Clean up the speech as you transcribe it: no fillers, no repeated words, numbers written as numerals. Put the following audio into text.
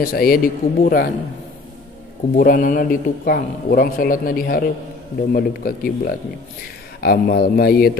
Saya di kuburan, kuburanana di tukang, urang salatna di hareup, udah madep ka kiblatnya. Amal mayit.